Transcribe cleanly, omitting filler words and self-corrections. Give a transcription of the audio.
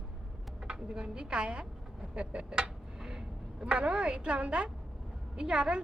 ఇదిగోండి కాయ. మనం ఇట్లా ఉందా ఈ అరలు.